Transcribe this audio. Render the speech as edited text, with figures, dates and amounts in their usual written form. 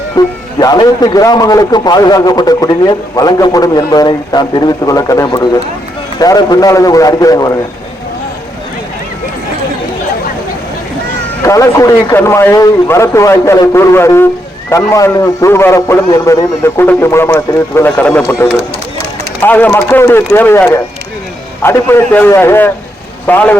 அனைத்து கிராமங்களுக்கும் பாதுகாக்கப்பட்ட குடிநீர் வழங்கப்படும் என்பதனை நான் தெரிவித்துக் கொள்ள கடமைப்பட்டிருக்கேன். யாரோ பின்னால் ஒரு அடிக்கிறாங்க பாருங்க. களக்குடி கண்மாயை வரத்து வாய்க்காலை தூர்வாரி கண்மாயில் தூர்வாரப்படும் என்பதையும் இந்த கூட்டத்தின் மூலமாக தெரிவித்துக் கொள்ள கடமைப்பட்டிருக்கிறது. ஆக மக்களுடைய தேவையாக, அடிப்படை தேவையாக சாலை.